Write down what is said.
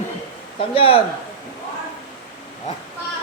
Sam dyan.